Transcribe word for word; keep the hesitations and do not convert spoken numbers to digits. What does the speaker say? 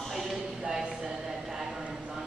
I know that you guys said that Bagger and Dunn.